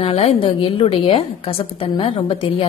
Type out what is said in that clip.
அதனால இந்த எள்ளுடைய கசப்புத்தன்மை ரொம்ப தெரியாது.